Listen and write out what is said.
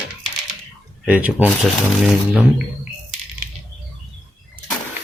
এই যে 50 গ্রাম নিয়ে নিলাম।